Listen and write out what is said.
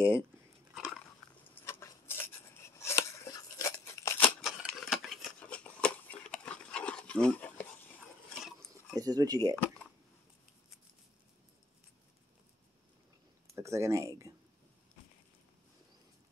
This is what you get. Looks like an egg.